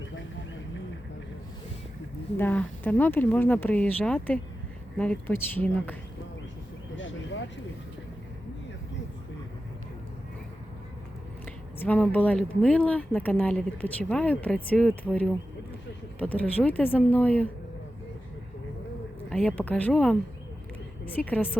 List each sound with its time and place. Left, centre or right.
2.4 s speech: centre
6.9 s a sound: left
11.8 s speech: centre
19.3 s speech: centre